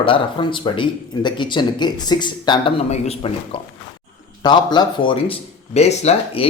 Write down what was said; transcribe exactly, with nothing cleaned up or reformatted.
Reference படி இந்த கிச்சனுக்கு சிக்ஸ் டேண்டம் நம்ம யூஸ் பண்ணியிருக்கோம். டாப்பில் ஃபோர் இன்ச், பேஸில்.